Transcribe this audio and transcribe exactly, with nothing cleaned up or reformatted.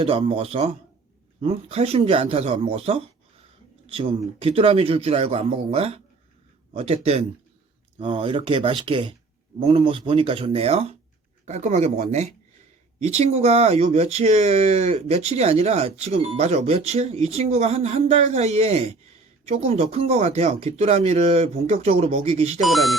도 안 먹었어? 응? 칼슘제 안 타서 안 먹었어? 지금 귀뚜라미 줄 줄 알고 안 먹은 거야? 어쨌든 어, 이렇게 맛있게 먹는 모습 보니까 좋네요. 깔끔하게 먹었네. 이 친구가 요 며칠, 며칠이 아니라 지금 맞아, 며칠? 이 친구가 한 한 달 사이에 조금 더 큰 것 같아요. 귀뚜라미를 본격적으로 먹이기 시작을 하니까.